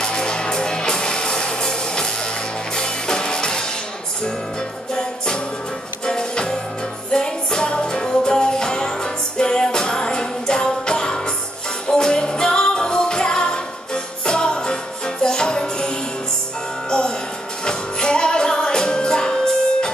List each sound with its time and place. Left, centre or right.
0.0 s music: centre
4.9 s music: centre
17.6 s music: left